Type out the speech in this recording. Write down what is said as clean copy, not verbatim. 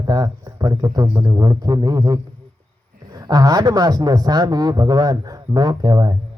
હતા, પણ કે તું મને ઓળખી નહીં હેક. આ હાડ માંસને સામી ભગવાન ન કહેવાય.